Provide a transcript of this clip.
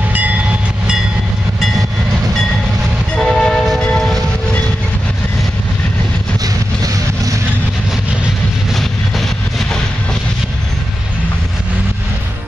(no speech)